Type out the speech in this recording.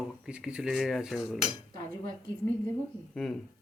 কিছু কিছু লেগে গেছে ওগুলো। কাজু বা কিশমিশ দেবো কি? হুম।